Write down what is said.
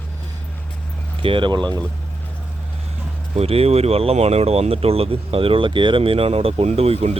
കേരവള്ളങ്ങൾ. ഒരേ ഒരു വള്ളമാണ് ഇവിടെ വന്നിട്ടുള്ളത്. അതിലുള്ള കേര മീനാണ് അവിടെ കൊണ്ടുപോയിക്കൊണ്ടിരിക്കുന്നത്.